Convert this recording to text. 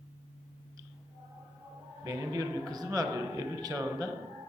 Benim diyor bir kızım var diyor, evlilik çağında.